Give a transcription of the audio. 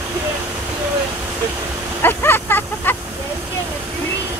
Can't do it.